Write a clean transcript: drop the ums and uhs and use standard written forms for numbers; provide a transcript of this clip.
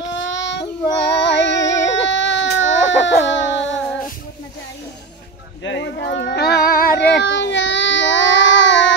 अरे।